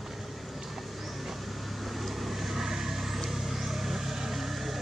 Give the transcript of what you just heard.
(no speech)